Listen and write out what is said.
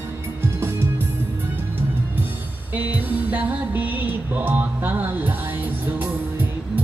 Em đã đi bỏ ta lại rồi.